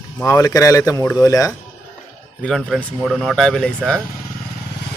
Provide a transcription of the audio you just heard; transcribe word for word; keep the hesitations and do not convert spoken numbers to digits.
మామూలు కిరాయిలు అయితే మూడు తోలా. ఇదిగోండి ఫ్రెండ్స్, మూడు నూట యాభైలు వేసా.